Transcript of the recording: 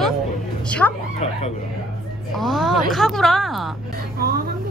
샵? 아, 카구라.